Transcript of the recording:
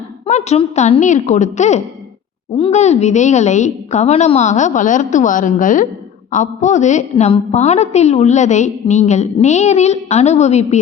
மற்றும் தண்ணீர் கொடுத்து உங்கள் விதைகளை கவனமாக வளர்த்து வாருங்கள். அப்போது நம் பாடத்தில் உள்ளதை நீங்கள் நேரில் அனுபவிப்பீர்கள்.